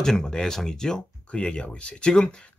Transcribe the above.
거 내성이지요. 그 얘기하고 있어요. 지금.